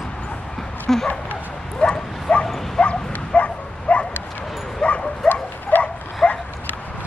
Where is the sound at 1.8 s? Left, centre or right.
Left.